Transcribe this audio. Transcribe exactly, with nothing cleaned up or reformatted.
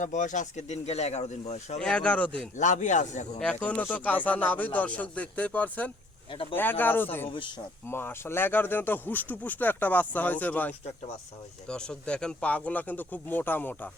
বয়স আজকের দিন গেলে এগারো দিন বয়স হবে। এগারো দিন। লাভই আছে এখন। এখনো তো কাঁচা নাভি, দর্শক দেখতেই পারছেন। এটা বকনা বাচ্চা এগারো দিন। ভবিষ্যৎ। মাশাআল্লাহ, এগারো দিন তো হুষ্টু পুষ্ট একটা বাচ্চা হয়েছে ভাই। হুষ্টপুষ্ট একটা বাচ্চা হয়েছে। দর্শক দেখেন, পা গুলা কিন্তু খুব মোটা মোটা।